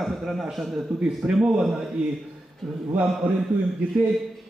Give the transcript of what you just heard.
Кафедра наша туди спрямована, і вам орієнтуємо дітей.